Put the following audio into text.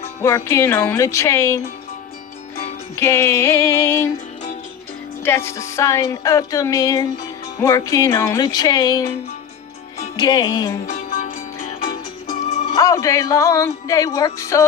Working on the chain gang. That's the sign of the men working on the chain gang. All day long they work so.